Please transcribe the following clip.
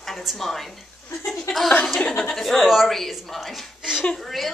And it's mine. The Ferrari is mine. Really?